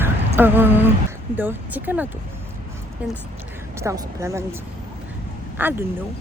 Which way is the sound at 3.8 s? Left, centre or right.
Centre.